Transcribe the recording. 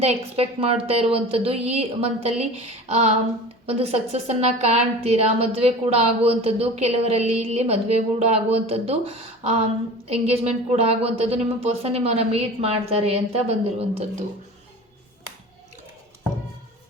Expect ಮಾಡ್ತಾ ಇರುವಂಥದ್ದು. ಈ ಮಂತಲ್ಲಿ ಒಂದು ಸಕ್ಸಸ್ಸನ್ನು ಕಾಣ್ತೀರಾ. ಮದುವೆ ಕೂಡ ಆಗುವಂಥದ್ದು. ಕೆಲವರಲ್ಲಿ ಇಲ್ಲಿ ಮದುವೆ ಕೂಡ ಆಗುವಂಥದ್ದು, ಎಂಗೇಜ್ಮೆಂಟ್ ಕೂಡ ಆಗುವಂಥದ್ದು. ನಿಮ್ಮ ಪರ್ಸನ್ ನಿಮ್ಮನ್ನು ಮೀಟ್ ಮಾಡ್ತಾರೆ ಅಂತ ಬಂದಿರುವಂಥದ್ದು.